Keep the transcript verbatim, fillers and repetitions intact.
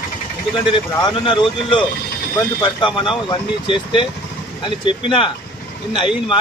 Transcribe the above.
ఎందుకంటే రేపు రానున్న రోజుల్లో ఇబ్బంది పడతాం మనం ఇవన్నీ చేస్తే అని చెప్పినా నిన్న అయిన.